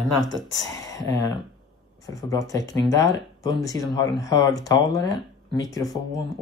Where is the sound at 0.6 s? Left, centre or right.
Centre.